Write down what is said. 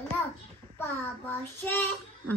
Baba.